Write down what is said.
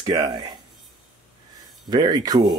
Guy. Very cool.